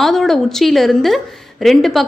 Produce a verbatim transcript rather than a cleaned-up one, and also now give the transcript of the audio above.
காதோட உச்சியிலிருந்து ரெண்டு பக்கம்.